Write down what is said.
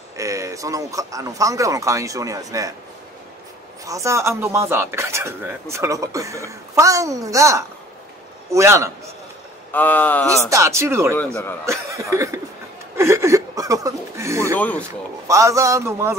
そのかファンクラブの会員証にはですね、 Father Mother って書いてあるね。そのファンが親なんです。 Mister Children。だから。これ大丈夫ですか？ Father Mother。